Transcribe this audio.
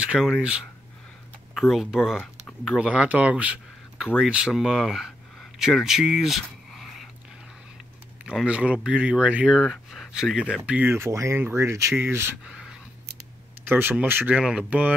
Conies, grill the hot dogs, grate some cheddar cheese on this little beauty right here, so you get that beautiful hand grated cheese. Throw some mustard down on the bun.